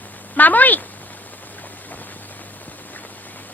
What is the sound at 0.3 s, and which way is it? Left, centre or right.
Speech, left.